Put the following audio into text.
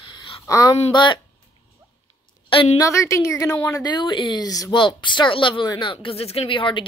But another thing you're gonna want to do is, well, start leveling up, because it's gonna be hard to